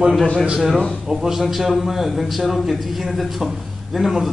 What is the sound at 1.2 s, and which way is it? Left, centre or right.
A man's voice, centre.